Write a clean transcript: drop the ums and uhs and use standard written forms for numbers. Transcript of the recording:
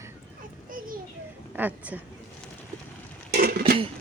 আচ্ছা।